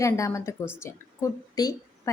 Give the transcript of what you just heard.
രണ്ടാമത്തെ ക്വസ്റ്റ്യൻ, കുട്ടി.